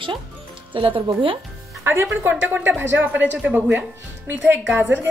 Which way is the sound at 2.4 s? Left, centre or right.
Right.